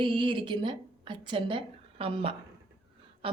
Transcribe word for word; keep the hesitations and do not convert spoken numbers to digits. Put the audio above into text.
ഈ ഇരിക്കുന്ന അച്ഛന്റെ അമ്മ.